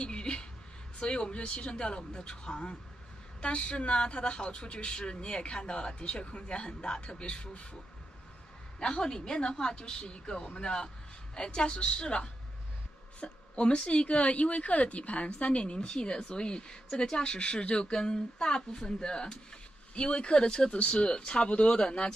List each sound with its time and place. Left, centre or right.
0.0 s a sound: left
0.9 s a woman's voice: left
8.7 s a woman's voice: left